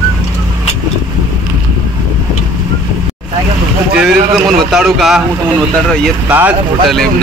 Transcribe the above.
जेवी रीते तमन वताड़ू का, हूँ तमन वताड़ रहा, ये ताज होटल है।